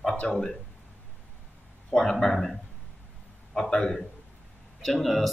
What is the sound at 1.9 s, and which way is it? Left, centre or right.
Speech, centre.